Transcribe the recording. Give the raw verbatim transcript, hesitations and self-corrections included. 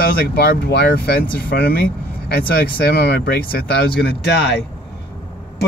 That was like barbed wire fence in front of me, and so I slammed on my brakes. I thought I was gonna die.